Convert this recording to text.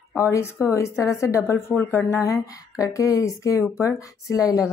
और इसको इस तरह से डबल फोल्ड करना है करके इसके ऊपर सिलाई लगा।